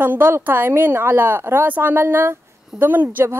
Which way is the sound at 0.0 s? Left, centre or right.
Right.